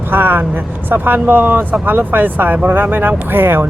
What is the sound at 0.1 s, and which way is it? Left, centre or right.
Speech, right.